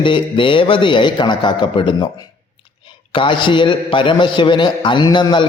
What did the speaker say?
ദേവതയായി കണക്കാക്കപ്പെടുന്നു. കാശിയിൽ പരമശിവന് അന്നം.